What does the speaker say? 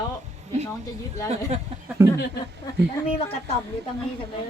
เดี๋ยวน้องจะยึดแล้วเลย มันมีมากระต่อมอยู่ตรงนี้ใช่ไหม